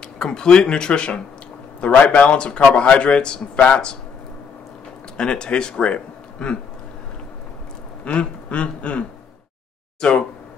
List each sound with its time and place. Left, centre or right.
0.2 s speech: centre
5.1 s speech: centre
8.0 s speech: left